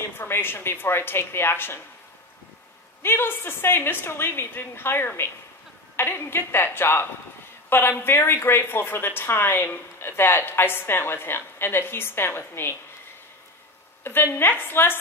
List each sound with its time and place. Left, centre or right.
0.2 s a woman's voice: left
3.0 s a woman's voice: left
14.0 s a woman's voice: left